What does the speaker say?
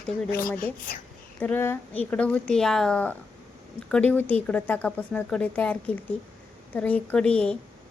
व्हिडिओमध्ये. तर इकडं होती कढी होती, इकडं ताकापासून कढी तयार केली ती. तर ही कढी आहे.